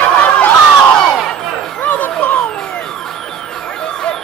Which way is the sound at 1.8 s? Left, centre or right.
Left.